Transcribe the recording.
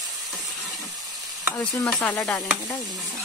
अब इसमें मसाला डालेंगे, डाल दें मसाला।